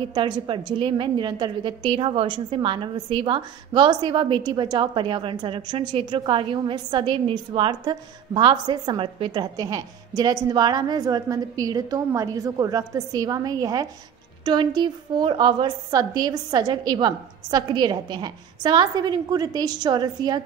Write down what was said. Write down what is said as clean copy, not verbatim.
की तर्ज पर जिले में निरंतर विगत 13 वर्षों से मानव सेवा, गौ सेवा, बेटी बचाओ, पर्यावरण संरक्षण क्षेत्र कार्यों में सदैव निस्वार्थ भाव से समर्पित रहते हैं। जिला छिंदवाड़ा में जरूरतमंद पीड़ितों मरीजों को रक्त सेवा में यह 24 आवर्स सदैव सजग एवं सक्रिय रहते हैं। समाज सेवी रिंकू रितेश चौरसिया।